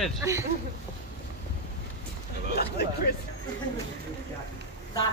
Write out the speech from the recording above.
Hello.